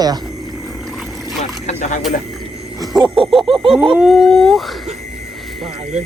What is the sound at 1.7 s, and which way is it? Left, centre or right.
Speech, left.